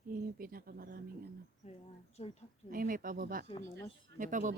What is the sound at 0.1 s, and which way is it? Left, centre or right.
Speech, right.